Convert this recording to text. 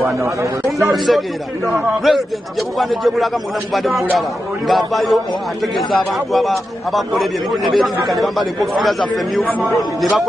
Otegeera, Pulezidenti gye buva ne gye bulaga mwonna mubadde mulaba ng'avaayo ategeeza abantu abakola ebyo ebintu ne beerimbika ne bambala enkofiira zaffe myufu ne bakola.